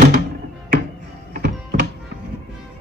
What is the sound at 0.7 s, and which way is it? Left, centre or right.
Music, right.